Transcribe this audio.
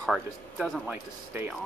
Cart just doesn't like to stay on.